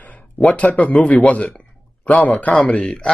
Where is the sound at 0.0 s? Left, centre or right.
Left.